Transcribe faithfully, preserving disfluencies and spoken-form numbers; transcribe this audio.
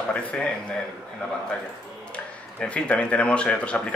Aparece en, el, en la pantalla. En fin, también tenemos eh, otras aplicaciones.